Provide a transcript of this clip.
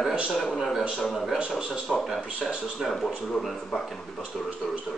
Nervösare och nervösare och nervösare och sen startar en process, en snöboll som rullar ner för backen och blir bara större och större och större.